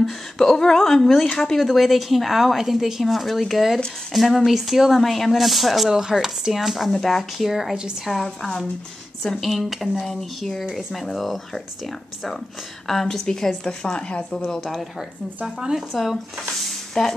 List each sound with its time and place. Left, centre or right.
0.0 s a woman's voice: centre
5.9 s speech: centre
6.9 s speech: centre
7.4 s a woman's voice: centre
8.4 s speech: centre
9.7 s a woman's voice: centre
10.0 s a woman's voice: centre
13.8 s speech: left
14.7 s speech: centre
15.9 s speech: centre